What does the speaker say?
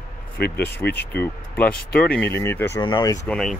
Flip the switch to plus 30 millimeters, so now it's gonna